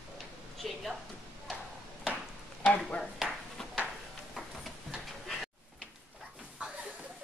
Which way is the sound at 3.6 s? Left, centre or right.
Centre.